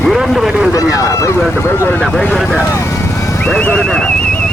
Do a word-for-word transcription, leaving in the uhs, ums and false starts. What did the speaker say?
இரண்டு வண்டிகள் தனியாக. பைக் வரட்டும், பைக் வரட்டும், பைக் வரட்டும், பைக் வரட்டும்.